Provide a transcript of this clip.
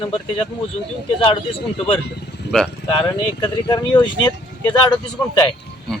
Number त्याच्यात मोजून देऊन त्याचं 38 गुंठ भरलं. कारण एकत्रीकरण योजनेत त्याचं 38 गुंठ आहे.